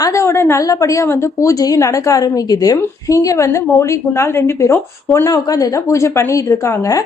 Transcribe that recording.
அதோட நல்லபடியா வந்து பூஜையும் நடக்க ஆரம்பிக்குது. இங்க வந்து மௌலி குணால் ரெண்டு பேரும் ஒன்னா உட்காந்து தான் பூஜை பண்ணிட்டு இருக்காங்க.